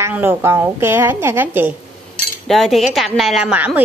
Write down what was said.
Đồ còn ok hết nha các anh chị. Rồi thì cái cặp này là mã.